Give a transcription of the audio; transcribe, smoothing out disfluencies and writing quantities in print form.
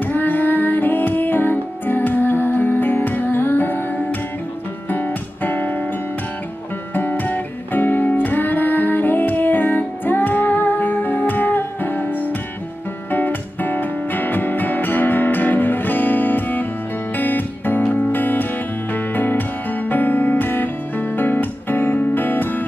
哒滴哒哒。哒哒滴哒哒。